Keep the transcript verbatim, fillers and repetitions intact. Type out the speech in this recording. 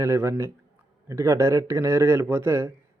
ఇవన్నీ ఇంటిగా డైరెక్ట్గా నేరుగా వెళ్ళిపోతే.